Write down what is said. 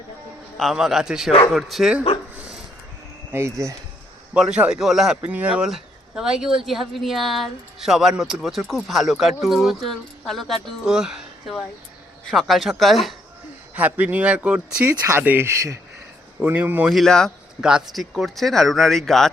আমার গাছের সেবা করছে। এই যে বলো সবাইকে, বলো happy new year বলো। সবাইকে বলছি happy new year. সবার নতুন বছর খুব ভালো কাটুক। বছর ভালো কাটুক সবাই। সকাল সকাল happy new year করছি ছাদে এসে। উনি মহিলা গাছ ঠিক করছেন, আর ওনার এই গাছ।